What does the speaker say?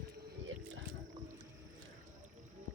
এই একটা।